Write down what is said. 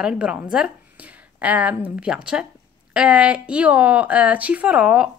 Il bronzer, non mi piace. Io ci farò.